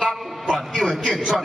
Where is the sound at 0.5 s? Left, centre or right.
Centre.